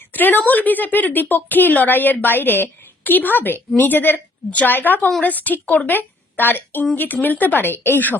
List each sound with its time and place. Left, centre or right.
0.1 s a woman's voice: left